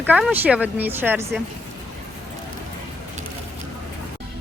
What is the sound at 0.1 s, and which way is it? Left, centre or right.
Speech, centre.